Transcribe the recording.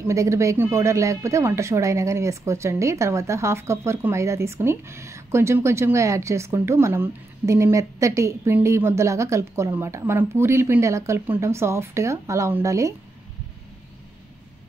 మీ దగ్గర baking powder లేకపోతే వంట సోడా అయినా కానీ వేసుకోవచ్చండి. తర్వాత హాఫ్ కప్ వరకు మైదా తీసుకుని కొంచెం కొంచెంగా యాడ్ చేసుకుంటూ మనం దీన్ని మెత్తటి పిండి ముద్దలాగా కలుపుకోవాలన్నమాట. మనం పూరీల పిండి ఎలా కలుపుకుంటాం సాఫ్ట్గా అలా ఉండాలి.